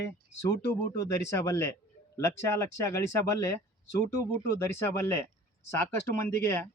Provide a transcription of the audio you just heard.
Suit boot ಧರಿಸಬಲ್ಲೆ, lakh lakh ಗಳಿಸಬಲ್ಲೆ, suit boot ಧರಿಸಬಲ್ಲೆ. ಸಾಕಷ್ಟು ಮಂದಿಗೆ.